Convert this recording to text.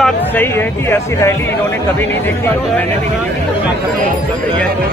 बात सही है कि ऐसी रैली इन्होंने कभी नहीं देखी और मैंने भी नहीं देखी।